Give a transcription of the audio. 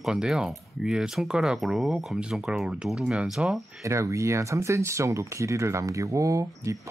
건데요. 위에 손가락으로, 검지손가락으로 누르면서 대략 위에 한 3cm 정도 길이를 남기고 니퍼.